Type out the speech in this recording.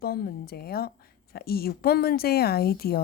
6번 문제요. 자, 이 6번 문제의 아이디어.